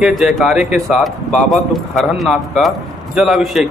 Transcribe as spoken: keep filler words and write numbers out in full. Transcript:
के जयकारे के साथ बाबा दुख हरन नाथ का जलाभिषेक।